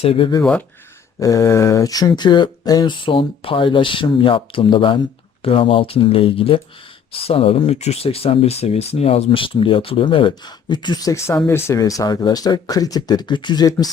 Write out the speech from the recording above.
Sebebi var. Çünkü en son paylaşım yaptığımda ben gram altın ile ilgili sanırım 381 seviyesini yazmıştım diye hatırlıyorum. Evet, 381 seviyesi arkadaşlar kritik dedik. 370.